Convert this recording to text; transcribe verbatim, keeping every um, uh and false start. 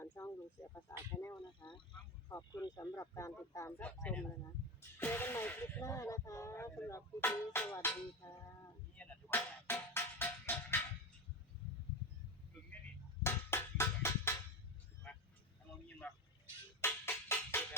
ช่องลุงเสือภาษา Channel นะคะ ขอบคุณสำหรับการติดตามรับชมนะคะ เจอกันใหม่คลิปหน้านะคะสำหรับคลิปนี้สวัสดีค่ะ นี่น่ะอยู่ว่า ถึงนี่นี่ มาเรามีมา